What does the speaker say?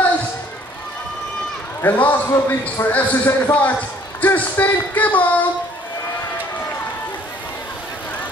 En last but not least voor FCC de Vaart, Justin Kimman.